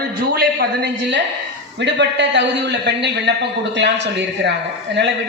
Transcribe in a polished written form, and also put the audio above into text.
ஜூலை 15 விடுபட்ட தகுதியுள்ள பெண்கள் விண்ணப்பம் கொடுக்கலாம்னு சொல்லியிருக்கிறாங்க. அதனால.